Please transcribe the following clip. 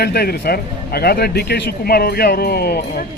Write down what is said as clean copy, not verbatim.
ಹೇಳ್ತಾ ಇದ್ರಿ ಸರ್, ಹಾಗಾದ್ರೆ ಡಿ.ಕೆ. ಶಿವಕುಮಾರ್ ಅವ್ರಿಗೆ ಅವರು.